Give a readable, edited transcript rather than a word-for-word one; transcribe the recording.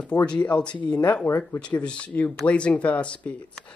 4G LTE network, which gives you blazing fast speeds.